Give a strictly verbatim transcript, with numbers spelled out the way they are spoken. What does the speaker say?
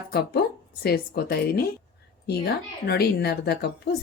ಕಪ್ಪು ಸೇರಿಸ್ಕೋತಾ ಇದ್ದೀನಿ. ಈಗ ನೋಡಿ, ಇನ್ನರ್ಧ ಕಪ್ಪು.